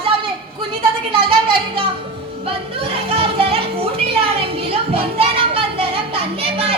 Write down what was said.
രാജാവിനെ കുഞ്ഞിത്തത്തയ്ക്ക് നൽകാൻ കഴിയുക? ബന്ധുരക്കാർ ജന കൂട്ടിലാണെങ്കിലും ബന്ധനം ബന്ധനം തന്നെ.